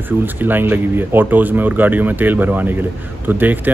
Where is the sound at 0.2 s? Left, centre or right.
Centre.